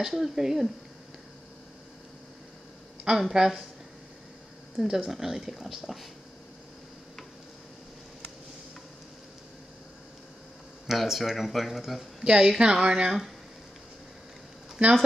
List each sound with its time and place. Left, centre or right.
0.0 s speech: centre
3.2 s speech: centre
4.7 s speech: centre
10.9 s speech: centre
12.2 s speech: centre
14.8 s speech: right